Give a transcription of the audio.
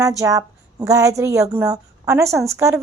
જાપ, ગાયત્રી યજ્ઞ અને સંસ્કાર.